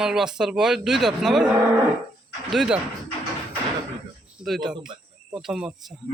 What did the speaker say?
আমার বাচ্চার বয়স দুই দাঁত না ভাই? দুই দাঁত, দুই দাঁত, প্রথম বাচ্চা।